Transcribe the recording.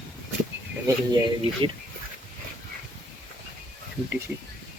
आणि ही आहे विहीर छोटीशी.